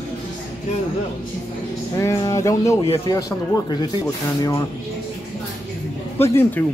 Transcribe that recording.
I don't know yet. They are some of the workers. They think what kind they are. Look at them two.